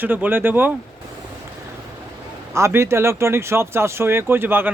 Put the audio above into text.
বলে দেবো। Abid electronic shop, 421 বাগান।